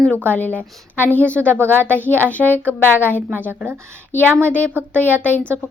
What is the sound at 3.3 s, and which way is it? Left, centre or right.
Speech, right.